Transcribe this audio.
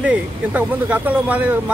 ఇంతకుముందు గతంలో.